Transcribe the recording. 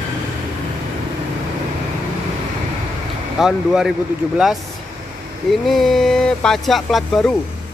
Tahun 2017. Ini pajak plat baru.